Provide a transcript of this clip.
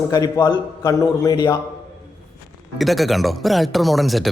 Karippal, Kannur media. ഇതൊക്കെ കണ്ടോ, ഒരു അൾട്രാ മോഡേൺ setup.